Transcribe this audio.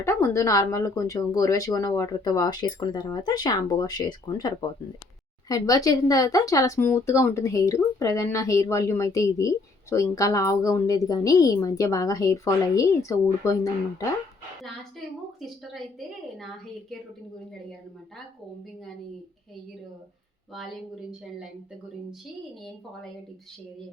ముందు నార్మల్ కొంచెం గోరువెచ్చగా ఉన్న వాటర్తో వాష్ చేసుకున్న తర్వాత షాంపూ వాష్ చేసుకొని సరిపోతుంది. హెడ్ వాష్ చేసిన తర్వాత చాలా స్మూత్గా ఉంటుంది హెయిర్. ప్రజెంట్ నా హెయిర్ వాల్యూమ్ అయితే ఇది. సో ఇంకా లావుగా ఉండేది కానీ ఈ మధ్య బాగా హెయిర్ ఫాల్ అయ్యి సో ఊడిపోయిందనమాట. లాస్ట్ టైము ఒక సిస్టర్ అయితే నా hair care routine గురించి అడిగారు అనమాట. కోంబింగ్ అని, హెయిర్ వాల్యూమ్ గురించి అండ్ లెంగ్త్ గురించి నేను ఫాలో అయ్యే టిప్స్ షేర్.